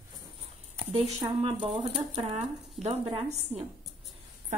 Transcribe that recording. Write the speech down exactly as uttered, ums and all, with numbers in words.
Deixar uma borda pra dobrar assim, ó.